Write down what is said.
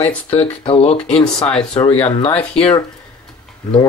Let's take a look inside. So we got a knife here,